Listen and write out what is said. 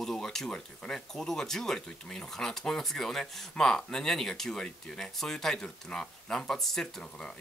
動が9割というかね、行動が10割と言ってもいいのかなと思いますけどね。まあ何々が9割っていうね、そういうタイトルっていうのは乱発してるっていうのが。